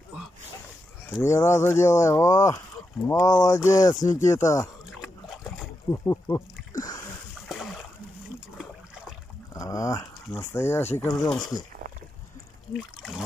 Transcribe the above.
Три раза делай. О, молодец, Никита. А, настоящий кордонский.